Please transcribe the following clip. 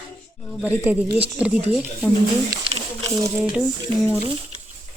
ಬರಿತಾ ಇದ್ದೀವಿ. ಎಷ್ಟು ಬರ್ದಿದ್ದೀಯ? ಒಂದು, ಎರಡು, ಮೂರು.